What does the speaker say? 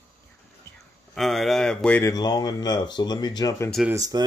All right, I have waited long enough, so let me jump into this thing.